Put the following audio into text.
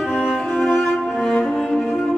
(no speech)